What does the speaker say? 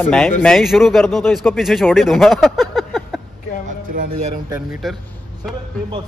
मैं ही शुरू कर दूं तो इसको पीछे छोड़ ही दूंगा। कैमरा चलाने जा रहा हूँ 10 मीटर। सर ये।